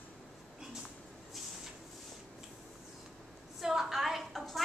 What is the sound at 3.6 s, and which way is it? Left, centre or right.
Speech, centre.